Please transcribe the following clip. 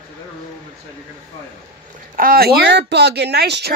To their room and said you're gonna fight him. You're bugging. Nice try.